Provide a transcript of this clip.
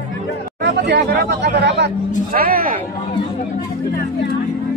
Rapat ya, rapat, rapat. Nah.